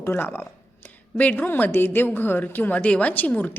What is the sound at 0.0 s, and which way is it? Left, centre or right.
Speech, left.